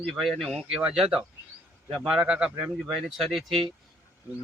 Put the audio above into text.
પ્રેમજીભાઈ અને હું કહેવા જતો, મારા કાકા પ્રેમજીભાઈની છરીથી.